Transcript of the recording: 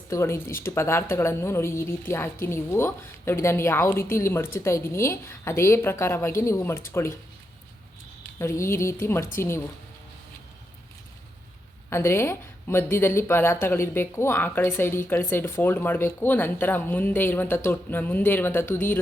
ವಸ್ತುಗಳು, ಇಷ್ಟು ಪದಾರ್ಥಗಳನ್ನು ನೋಡಿ ಈ ರೀತಿ ಹಾಕಿ ನೀವು ನೋಡಿ, ನಾನು ಯಾವ ರೀತಿ ಇಲ್ಲಿ ಮಡಚುತ್ತಾ ಇದ್ದೀನಿ ಅದೇ ಪ್ರಕಾರವಾಗಿ ನೀವು ಮಡಚ್ಕೊಳ್ಳಿ. ನೋಡಿ, ಈ ರೀತಿ ಮಡಚಿ ನೀವು. ಅಂದರೆ ಮಧ್ಯದಲ್ಲಿ ಪದಾರ್ಥಗಳಿರಬೇಕು, ಆ ಕಡೆ ಸೈಡ್ ಈ ಕಡೆ ಸೈಡ್ ಫೋಲ್ಡ್ ಮಾಡಬೇಕು. ನಂತರ ಮುಂದೆ ಇರುವಂಥ ತುದಿ.